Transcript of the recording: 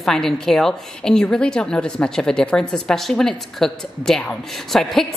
Find in kale, and you really don't notice much of a difference, especially when it's cooked down. So I picked